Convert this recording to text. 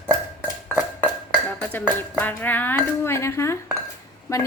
เราก็จะมีปลาร้าด้วยนะคะ วัน